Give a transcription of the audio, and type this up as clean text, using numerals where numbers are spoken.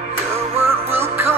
Your word will come.